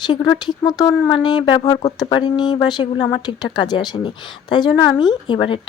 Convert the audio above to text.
সেগুলো ঠিক মতন মানে ব্যবহার করতে পারিনি বা সেগুলো আমার ঠিকঠাক কাজে আসেনি। তাই জন্য আমি এবারেরটা।